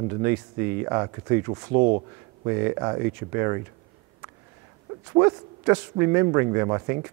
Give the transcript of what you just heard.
Underneath the cathedral floor where each are buried. It's worth just remembering them, I think,